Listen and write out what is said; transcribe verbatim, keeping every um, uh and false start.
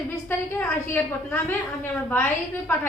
বিশ তারিখে আসি এয়ারপোর্ট নামে আমি আমার বাইরে পাঠাই।